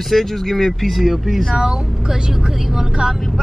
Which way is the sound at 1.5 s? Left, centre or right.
Centre.